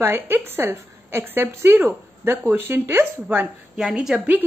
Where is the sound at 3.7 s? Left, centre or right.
Centre.